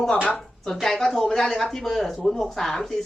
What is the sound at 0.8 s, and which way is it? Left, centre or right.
Speech, centre.